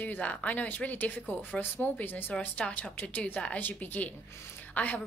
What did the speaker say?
Do that. I know it's really difficult for a small business or a startup to do that as you begin. I have a